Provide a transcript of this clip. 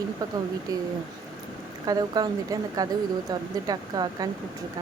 பின்பக்கம் வீட்டு கதவுக்காக வந்துட்டு அந்த கதவு இதுவை திறந்துட்டு அக்கா அக்கான்னு கூப்பிட்ருக்காங்க.